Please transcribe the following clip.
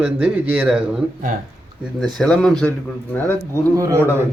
வந்து விஜயராகவன். இந்த சிலம்பம் சொல்லி கொடுக்கறதுனால குரு கூட வந்து.